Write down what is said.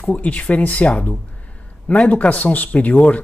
E diferenciado. Na educação superior,